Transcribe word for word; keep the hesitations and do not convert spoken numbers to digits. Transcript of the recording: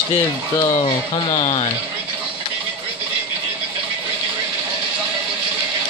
This though. Come on.